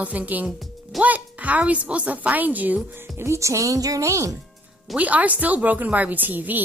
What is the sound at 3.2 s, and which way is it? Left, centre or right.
Speech, right.